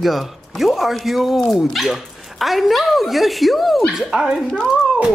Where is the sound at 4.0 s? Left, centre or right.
Centre.